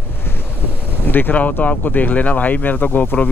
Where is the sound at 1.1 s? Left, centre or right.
Left.